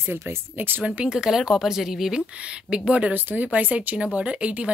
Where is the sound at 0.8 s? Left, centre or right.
Right.